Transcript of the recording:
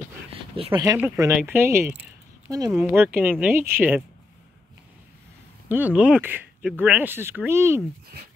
This is what happens when I play when I'm working at night shift. Oh, look, the grass is green.